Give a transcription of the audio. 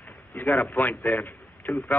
He's got a point there. Two fellas.